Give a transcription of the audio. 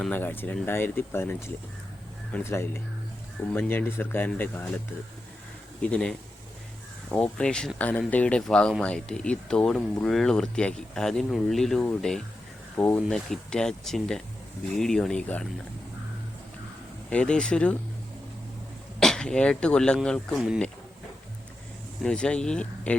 കാണുന്ന കാഴ്ച 2015 മനസ്സിലായില്ലേ? ഉമ്മൻചാണ്ടി സർക്കാരിന്റെ കാലത്ത് ഇതിനെ ഓപ്പറേഷൻ അനന്തയുടെ ഭാഗമായിട്ട് ഈ തോട് മുള്ളു വൃത്തിയാക്കി അതിനുള്ളിലൂടെ പോകുന്ന ഹിറ്റാച്ചിന്റെ വീഡിയോ ആണ് ഈ കാണുന്നത്. ഏകദേശം ഒരു 7-8 കൊല്ലങ്ങൾക്ക് മുന്നേ എന്ന് വെച്ചാൽ ഈ